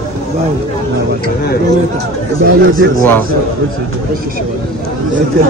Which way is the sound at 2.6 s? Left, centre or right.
Right.